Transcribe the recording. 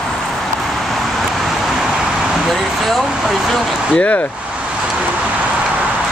You ready to film? Are you filming? Yeah.